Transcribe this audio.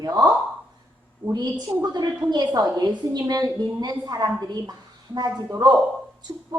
우리 친구들을 통해서 예수님을 믿는 사람들이 많아지도록 축복.